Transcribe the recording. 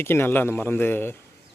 நல்லா அந்த மருந்து.